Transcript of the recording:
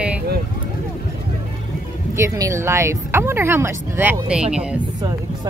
Give me life. I wonder how much that thing is.